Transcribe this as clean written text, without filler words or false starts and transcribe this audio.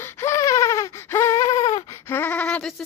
This is